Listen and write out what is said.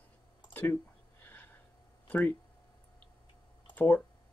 2, 3, 4.